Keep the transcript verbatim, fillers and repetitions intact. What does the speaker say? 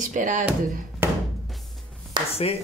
Esperado. Você.